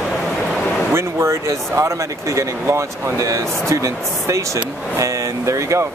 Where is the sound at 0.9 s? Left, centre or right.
Right.